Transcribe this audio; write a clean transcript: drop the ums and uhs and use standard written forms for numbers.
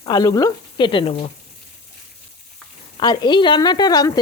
আলুগুলো কেটে নেব। আর এই রান্নাটা রাঁধতে